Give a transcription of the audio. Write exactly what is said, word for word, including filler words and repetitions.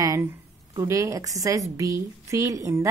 And today exercise B, fill in the